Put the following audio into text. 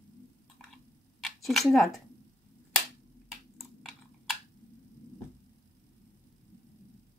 Ce ciudat.